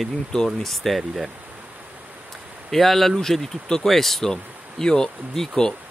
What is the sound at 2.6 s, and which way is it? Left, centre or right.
Speech, centre.